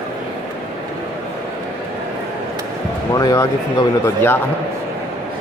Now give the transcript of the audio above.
Bueno, llevo aquí 5 minutos ya.